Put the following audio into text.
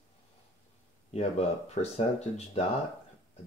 You have a percentage dot, a